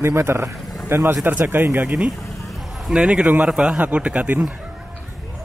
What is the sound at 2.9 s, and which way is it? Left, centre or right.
Speech, right.